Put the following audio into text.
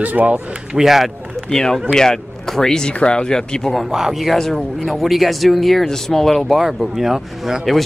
As well. We had crazy crowds. We had people going, "Wow, you guys are, what are you guys doing here in this small little bar?" But it was.